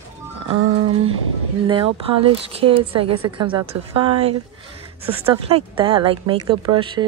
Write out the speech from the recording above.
Nail polish kits, I guess it comes out to 5. So stuff like that, like makeup brushes.